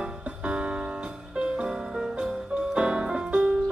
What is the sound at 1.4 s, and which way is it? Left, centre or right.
Music, centre.